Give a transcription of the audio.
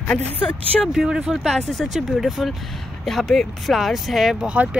And this is such a beautiful passage, such a beautiful यहाँ पे flowers है, बहुत।